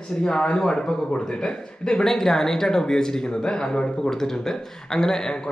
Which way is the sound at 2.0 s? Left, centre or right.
Centre.